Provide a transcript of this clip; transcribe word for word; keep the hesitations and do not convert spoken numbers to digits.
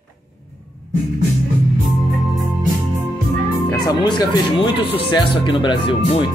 Essa música fez muito sucesso aqui no Brasil, muito.